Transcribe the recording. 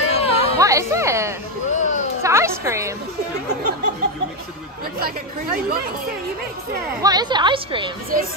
What is it? It's ice cream. Looks like a creamy bottle. You mix it, you mix it. What is it? Ice cream?